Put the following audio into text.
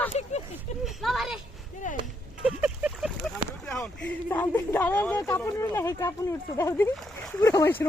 বাবারে। দাঁড়ায় কাপড় না, কাপড় উঠছে, দাও দি পুরো।